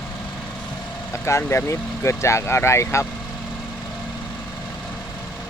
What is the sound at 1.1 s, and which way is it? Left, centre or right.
Vehicle, left.